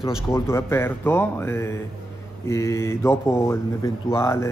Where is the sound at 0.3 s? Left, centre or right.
Centre.